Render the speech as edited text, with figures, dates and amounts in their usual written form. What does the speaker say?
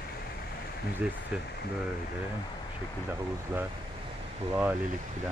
Müzesi böyle bu şekilde havuzlar, valilik filan.